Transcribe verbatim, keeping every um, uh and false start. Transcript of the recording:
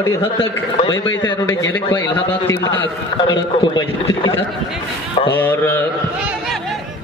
अड़ी हद तक बाई बाई ते नोडे ñेले को इलाहाबाद टीम को मजबूत और।